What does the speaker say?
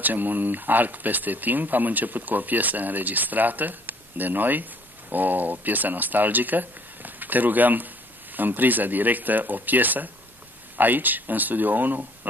Facem un arc peste timp. Am început cu o piesă înregistrată de noi, o piesă nostalgică. Te rugăm în priză directă o piesă aici, în Studio 1.